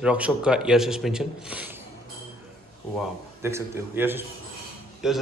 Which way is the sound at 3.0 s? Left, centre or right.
Centre.